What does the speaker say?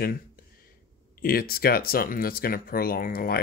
It's got something that's going to prolong the life.